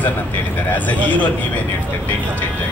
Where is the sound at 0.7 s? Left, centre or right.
Left.